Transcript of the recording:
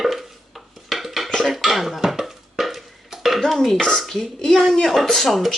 Przekładam do miski. Ja nie odsączam.